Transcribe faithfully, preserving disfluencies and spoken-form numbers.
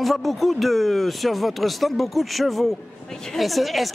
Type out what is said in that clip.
On voit beaucoup de, sur votre stand, beaucoup de chevaux. Est-ce, est-ce